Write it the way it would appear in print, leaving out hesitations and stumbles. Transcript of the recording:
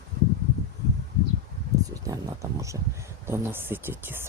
Сьогодні треба, може, доносити ті.